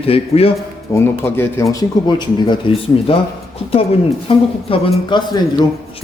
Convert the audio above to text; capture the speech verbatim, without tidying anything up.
되어 있고요. 넉넉하게 대형 싱크 볼 준비가 되어 있습니다. 쿡탑은, 삼구 쿡탑은 가스레인지로.